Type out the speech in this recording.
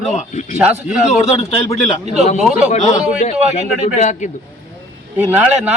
ಶಾಸಕರ ಈಗಲೂ ಹೊಡೆದಾಡ ಸ್ಟೈಲ್ ಬಿಡ್ಲಿಲ್ಲ. ಇದು ಗೌರವಯುತವಾಗಿ ನಡಿಬೇಕು. ಹಾಕಿದ್ದು. ಈ ನಾಳೆ.